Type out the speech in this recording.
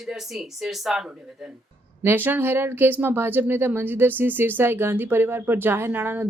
સિંહ સિરસાનું નિવેદન. National Herald કેસમાં ભાજપ નેતા મનજિંદરસિંહ સિરસાએ ગાંધી પરિવાર પર જાહેર નાણાંનો